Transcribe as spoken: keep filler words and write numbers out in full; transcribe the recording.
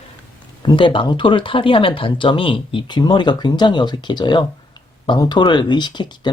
근데 망토를 탈의하면 단점이 이 뒷머리가 굉장히 어색해져요. 망토를 의식했기 때문에.